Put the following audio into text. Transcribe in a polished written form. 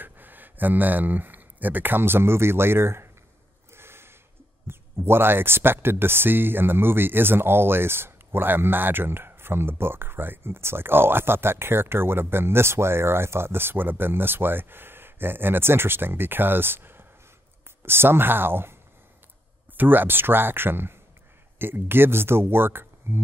and then it becomes a movie later, what I expected to see in the movie isn't always what I imagined from the book, right? It's like, oh, I thought that character would have been this way, or I thought this would have been this way. And it's interesting because somehow through abstraction, it gives the work